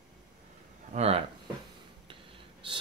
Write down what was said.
All right.